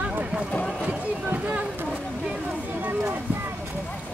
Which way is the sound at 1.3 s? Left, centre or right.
Right.